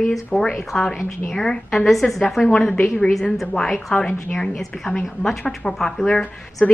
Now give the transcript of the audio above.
For a cloud engineer. And this is definitely one of the big reasons why cloud engineering is becoming much, much more popular. So the